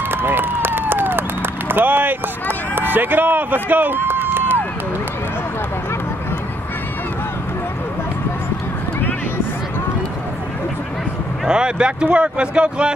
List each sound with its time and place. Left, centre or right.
0.1 s run: right
11.4 s speech: centre